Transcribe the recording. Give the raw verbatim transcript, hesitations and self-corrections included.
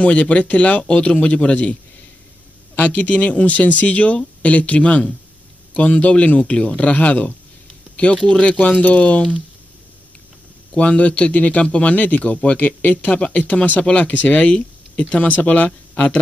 Muelle por este lado, otro muelle por allí. Aquí tiene un sencillo electroimán con doble núcleo, rajado. ¿Qué ocurre cuando, cuando esto tiene campo magnético? Pues que esta, esta masa polar que se ve ahí, esta masa polar atrae